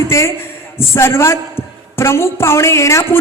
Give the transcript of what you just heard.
इथे सर्वात प्रमुख पाहुणे येण्यापूर्वी.